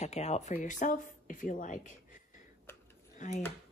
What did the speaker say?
Check it out for yourself if you like. I